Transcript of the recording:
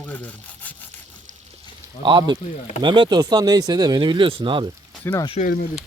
Ederim. Adam Abi haklı yani. Mehmet Öztan neyse de beni biliyorsun abi. Sinan, şu elime bir.